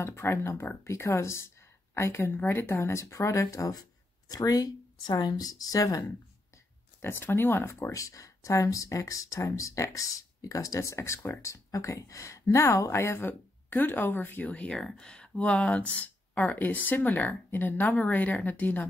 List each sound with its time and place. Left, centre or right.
0.0 s speech: left
7.0 s speech: left
7.9 s speech: left
13.3 s speech: left
14.8 s speech: centre; by 18.9 s left